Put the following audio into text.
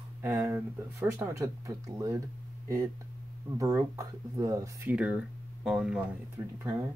And the first time I tried to put the lid, it broke the feeder on my 3D printer.